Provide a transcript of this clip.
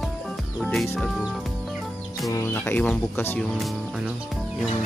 2 days ago. So nakaiwang bukas yung ano, yung